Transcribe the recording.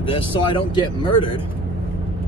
This so I don't get murdered.